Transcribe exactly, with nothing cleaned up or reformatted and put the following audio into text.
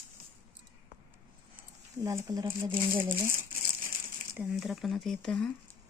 लाल कलर आपला देऊन झालेला आहे. त्यानंतर आपण आता इथं हा.